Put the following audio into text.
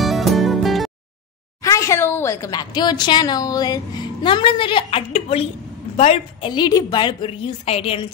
Hi, hello, welcome back to your channel. നമ്മളിന്നൊരു അടിപൊളി bulb, LED bulb reuse ഐഡിയാണ്.